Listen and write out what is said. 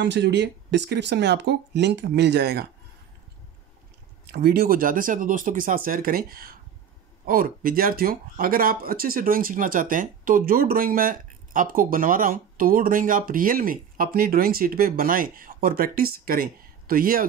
से जुड़िए, डिस्क्रिप्शन में आपको लिंक मिल जाएगा। वीडियो को ज़्यादा से ज़्यादा दोस्तों के साथ शेयर करें। और विद्यार्थियों, अगर आप अच्छे से ड्राइंग सीखना चाहते हैं तो जो ड्राइंग मैं आपको बनवा रहा हूं तो वो ड्राइंग आप रियल में अपनी ड्राइंग शीट पे बनाएं और प्रैक्टिस करें। तो ये।